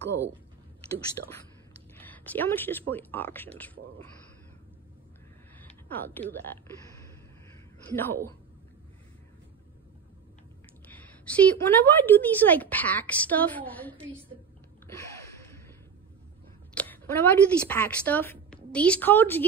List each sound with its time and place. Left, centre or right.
1.2 s speech: right
2.0 s a woman's voice: centre
5.6 s a sound: centre
7.9 s a woman's voice: centre
10.9 s a woman's voice: centre
16.8 s a woman's voice: centre